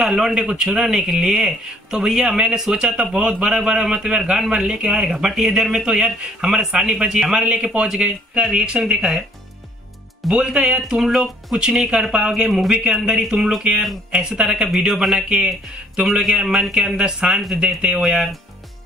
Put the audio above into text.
लौंडे को छुड़ाने के लिए। तो भैया मैंने सोचा था बहुत बड़ा बड़ा मतलब यार गान मान लेके आएगा, बट इधर में तो यार हमारे सानी पाजी हमारे लेके पहुंच गए। का रिएक्शन देखा है, बोलता है यार तुम लोग कुछ नहीं कर पाओगे मूवी के अंदर ही, तुम लोग यार ऐसे तरह का वीडियो बना के तुम लोग यार मन के अंदर शांत देते हो यार।